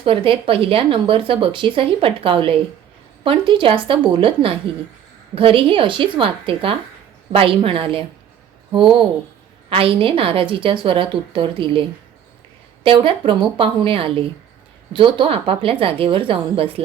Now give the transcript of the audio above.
स्पर्धेत पहिल्या नंबरचं बक्षीसही पटकावलंय. पण ती जास्त बोलत नाही. घरीही अशीच वागते का? बाई म्हणाल्या. हो, आईने नाराजीच्या स्वरात उत्तर दिले. तेवढ्यात प्रमुख पाहुणे आले. जो तो आपापल्या जागेवर जाऊन बसला.